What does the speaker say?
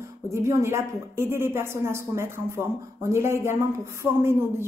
Au début, on est là pour aider les personnes à se remettre en forme. On est là également pour former nos